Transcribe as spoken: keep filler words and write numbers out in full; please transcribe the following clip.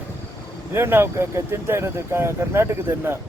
ಇದು ನಾವು ಕ- ಕ- ತಿಂತಾ ಇರೋದು ಕ- ಕರ್ನಾಟಕದನ್ನ.